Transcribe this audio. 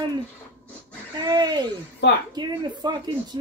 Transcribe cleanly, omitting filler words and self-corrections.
Hey! Fuck! Get in the fucking